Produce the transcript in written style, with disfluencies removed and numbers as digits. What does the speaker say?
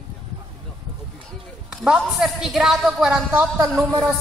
Boxer tigrato 48 al numero